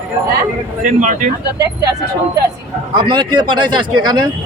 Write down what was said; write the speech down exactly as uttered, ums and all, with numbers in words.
হ্যাঁ? Saint Martin. আমরা দেখতে আসি, শুনতে আসি। আপনারা কে পাঠাইছে আজকে এখানে?